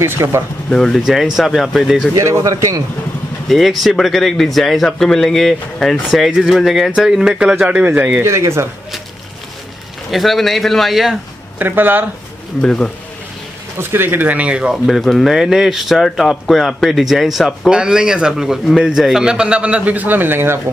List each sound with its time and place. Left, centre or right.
0.0 s speech: right
0.7 s speech: centre
2.1 s speech: right
2.5 s speech: right
3.4 s speech: centre; by 8.2 s right
8.2 s speech: right
10.1 s speech: centre
11.5 s speech: right
12.6 s speech: centre
13.7 s speech: right; by 14.8 s centre
14.9 s speech: centre; by 20.6 s right